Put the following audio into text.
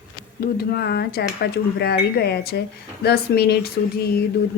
દૂધમાં 4-5 ઉભરા આવી ગયા છે. 10 મિનિટ સુધી દૂધ.